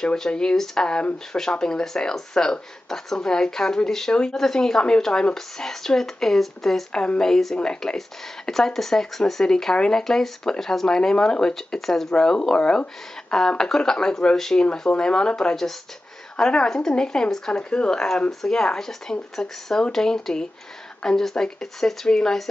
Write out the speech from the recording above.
Which I used for shopping in the sales, so that's something I can't really show you. Another thing he got me, which I'm obsessed with, is this amazing necklace. It's like the Sex and the City Carrie necklace, but it has my name on it, which it says Ro, Oro. I could have gotten like Roisin, my full name on it, but I don't know, I think the nickname is kind of cool. So yeah, I just think it's like so dainty and just like it sits really nicely.